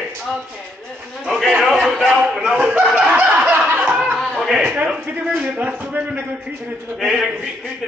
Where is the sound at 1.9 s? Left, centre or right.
Centre.